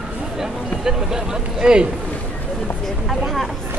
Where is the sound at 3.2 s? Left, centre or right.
Centre.